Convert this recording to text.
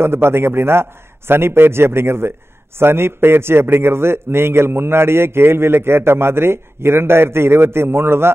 வந்து பார்த்தீங்க அப்படின்னா சனி பெயர்ச்சி அப்படிங்கிறது, சனி பெயர்ச்சி அப்படிங்கிறது நீங்கள் முன்னாடியே கேள்வியில் கேட்ட மாதிரி 2023 தான்.